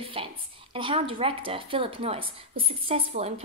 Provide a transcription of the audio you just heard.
Fence, and how director Philip Noyce was successful in